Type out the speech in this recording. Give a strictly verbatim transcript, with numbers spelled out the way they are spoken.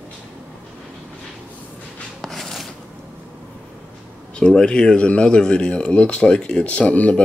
So right here is another video. It looks like it's something about